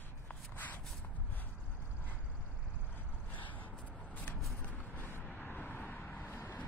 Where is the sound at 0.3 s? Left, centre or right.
Left.